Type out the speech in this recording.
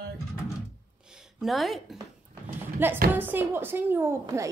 No? Let's go and see what's in your place.